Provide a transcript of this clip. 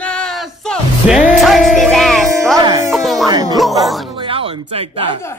Ass up. Touch his ass, folks. Oh my God. Personally, I wouldn't take that. Why the